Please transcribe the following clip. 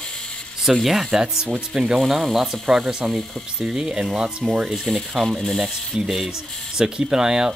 So yeah, that's what's been going on. Lots of progress on the Eclipse 3D, and lots more is going to come in the next few days. So keep an eye out.